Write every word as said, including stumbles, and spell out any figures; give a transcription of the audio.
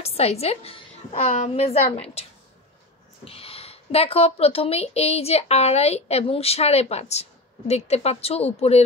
সাইজের মেজারমেন্ট। দেখো, প্রথমেই এই যে আড়াই এবং সাড়ে পাঁচ দেখতে পাচ্ছ উপরের।